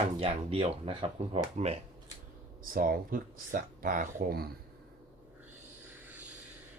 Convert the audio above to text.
อย่างเดียวนะครับ คุณพ่อคุณแม่2 พฤษภาคม